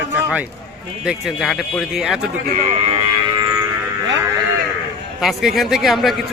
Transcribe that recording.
হয়। দেখছেন যে হাটের পরিধি এতটুকু। আজকে এখান থেকে আমরা কিছু।